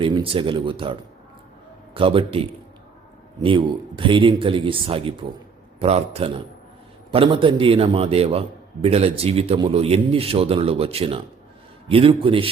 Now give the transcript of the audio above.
ప్రేమించగలుగుతాడు. కాబట్టి నీవు ధైర్యం కలిగి సాగిపో. ప్రార్థన. పరమతండ్రి అయిన మా దేవ, బిడల జీవితములో ఎన్ని శోధనలు వచ్చినా ఎదుర్కొనే.